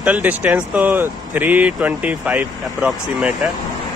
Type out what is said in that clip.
Total distance तो 325 approximate है।